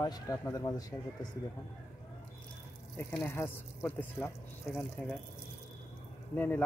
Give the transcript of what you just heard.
সেটা আপনাদের মাঝে শেয়ার করতেছি। দেখুন, এখানে হ্যাচ করতেছিলাম, সেখান থেকে নিয়ে নিলাম।